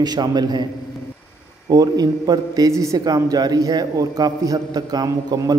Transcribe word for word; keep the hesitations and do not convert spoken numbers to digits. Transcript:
शामिल हैं और इन पर तेज़ी से काम जारी है और काफ़ी हद तक काम मुकम्मल।